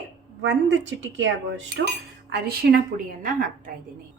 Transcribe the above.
ಒಂದು ಚಿಟಿಕೆ ಆಗುವಷ್ಟು ಅರಿಶಿಣ ಪುಡಿಯನ್ನು ಹಾಕ್ತಾಯಿದ್ದೀನಿ.